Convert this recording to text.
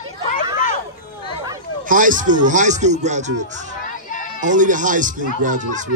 High school graduates. Only the high school graduates.